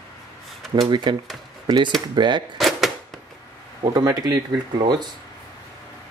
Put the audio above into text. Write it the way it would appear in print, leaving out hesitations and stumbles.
Now we can place it back. Automatically it will close.